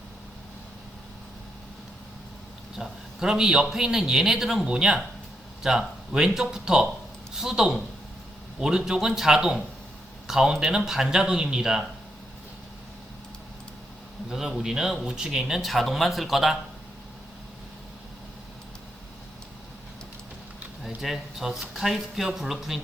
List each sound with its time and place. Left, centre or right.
2.7 s a man's voice: centre
14.3 s a man's voice: centre
21.0 s speech: centre